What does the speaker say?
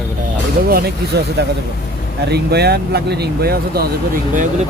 এভাবে অনেক কিছু আছে দেখা যাবে। আর রিং বয়ান লাগলে রিং বয়া আছে, দেওয়া যাবে। রিং বয়াগুলো।